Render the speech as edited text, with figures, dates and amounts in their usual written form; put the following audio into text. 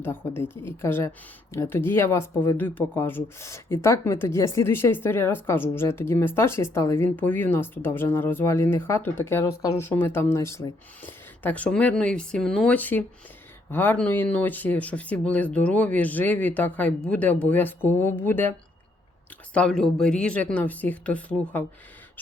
Ходити. І каже: "Тоді я вас поведу і покажу". І так ми тоді, я слідуюча історія розкажу. Вже тоді ми старші стали, він повів нас туди вже на розваліни хату, так я розкажу, що ми там знайшли. Так що мирної всім ночі, гарної ночі, щоб всі були здорові, живі, так хай буде, обов'язково буде. Ставлю оберіжок на всіх, хто слухав.